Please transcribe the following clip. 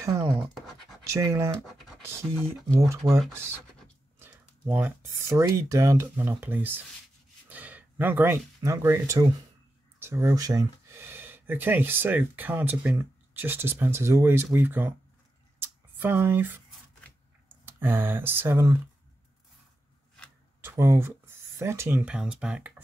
Hotel, Jailer, Key, Waterworks, Wallet, 3 dud Monopolies. Not great, not great at all. It's a real shame. Okay, so cards have been just dispensed as always. We've got 5, 7, 12, 13 pounds back.